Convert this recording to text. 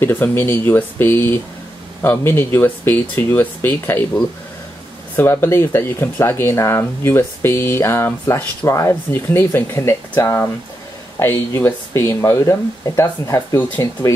Bit of a mini USB, or mini USB to USB cable. So I believe that you can plug in USB flash drives, and you can even connect a USB modem. It doesn't have built-in 3